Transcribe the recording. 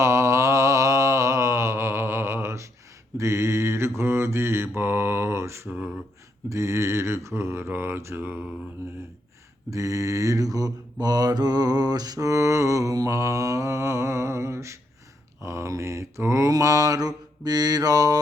দীর্ঘ দিবস দীর্ঘ রজনী দীর্ঘ বরষ মাস, আমি তোমার বিরহ।